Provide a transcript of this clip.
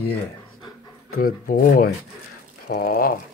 Yes. Good boy. Paw.